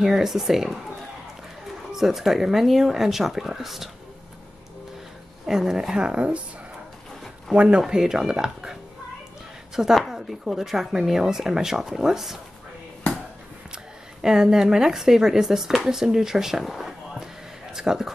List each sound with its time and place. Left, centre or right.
0.0 s speech: centre
1.9 s speech: centre
5.5 s speech: centre
7.5 s speech: right
7.8 s speech: centre
9.8 s speech: centre
14.2 s speech: centre